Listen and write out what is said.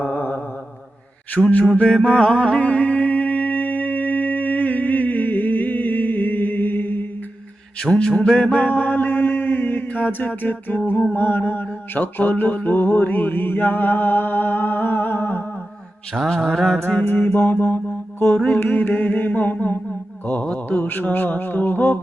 শুনবে মালিক, শুনবে মালিক আজকে তোমার সকল ফরিয়াদ। সারা জীবন করলি রে মন কত শত।